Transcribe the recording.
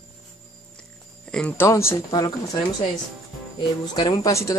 Entonces, para lo que pasaremos es, buscaremos un pedacito de